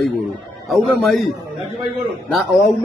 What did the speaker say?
Igũrũ. Aume mai. Na o aume.